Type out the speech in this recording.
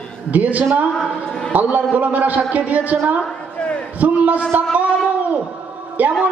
দিয়েছে না? আল্লাহর গোলামেরা সাক্ষী দিয়েছে না? সুম্মাস্তাকামু, এমন।